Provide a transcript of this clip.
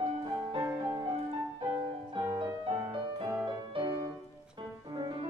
(no speech)